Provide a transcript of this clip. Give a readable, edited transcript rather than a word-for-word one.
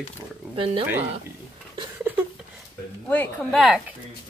Vanilla. Baby. Wait, come back.